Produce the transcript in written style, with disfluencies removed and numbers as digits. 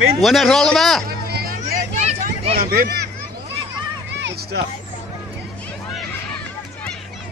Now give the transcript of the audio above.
Win it, Oliver! Well done, Ben. Good stuff.